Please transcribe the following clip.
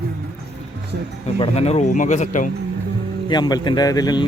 ഇവിടെ തന്നെ റൂമൊക്കെ സെറ്റാവും ഈ അമ്പലത്തിന്റെ ഇതിൽ.